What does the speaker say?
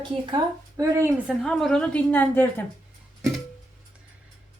Dakika böreğimizin hamurunu dinlendirdim.